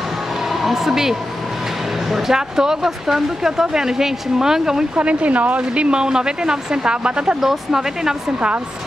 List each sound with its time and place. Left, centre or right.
0.5 s speech: centre
4.9 s speech: right
5.6 s speech: right
7.3 s speech: centre